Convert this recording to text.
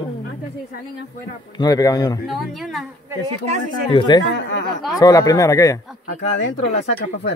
Hasta si salen afuera. No le pegaron ni una. No, ni una. Pero ya casi. ¿Y usted? Solo la primera, aquella. Acá adentro la saca para afuera.